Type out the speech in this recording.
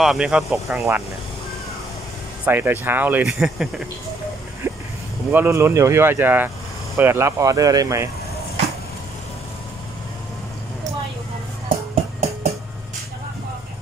รอบนี้เขาตกกลางวันเนี่ย ใส่แต่เช้าเลย ผมก็ลุ้นๆอยู่พี่ว่าจะเปิดรับออเดอร์ได้ไหม กลัวอยู่ค่ะ แต่ว่าก็แบบ